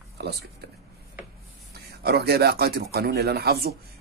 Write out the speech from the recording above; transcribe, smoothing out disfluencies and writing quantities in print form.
خلاص كده تمام. أروح جاي بقى كاتب القانون اللي أنا حافظه.